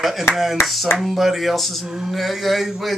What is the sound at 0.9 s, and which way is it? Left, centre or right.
Speech, centre.